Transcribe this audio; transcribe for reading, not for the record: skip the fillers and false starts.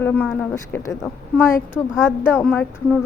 মা আনারস কেটে দাও, মা একটু ভাত দাও, মা একটু।